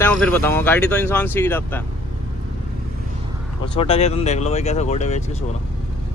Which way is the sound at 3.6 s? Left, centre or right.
Centre.